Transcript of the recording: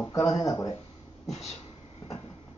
っからねえな、これ。よいしょ。